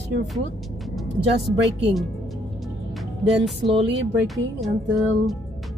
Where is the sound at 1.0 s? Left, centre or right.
Centre.